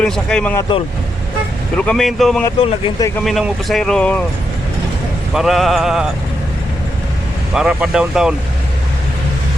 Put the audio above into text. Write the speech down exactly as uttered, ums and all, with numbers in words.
Sakay, mga tol. Pero kami ito, mga tol, naghintay kami ng mga pasahero para para pa downtown.